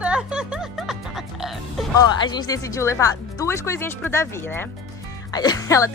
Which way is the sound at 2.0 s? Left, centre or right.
Centre.